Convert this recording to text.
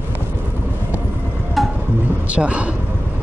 めっちゃ。